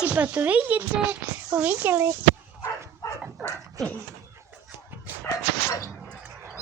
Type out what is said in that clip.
Типа, то видите, увидели.